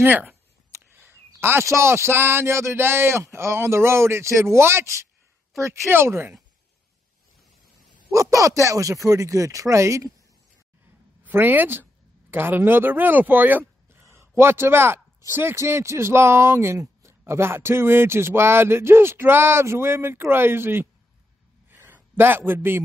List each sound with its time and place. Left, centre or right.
0.0 s speech: right
0.9 s a sound: right
1.7 s speech: right
8.1 s speech: right
11.2 s speech: right
14.2 s a man's voice: right
17.3 s speech: right
21.6 s a sound: right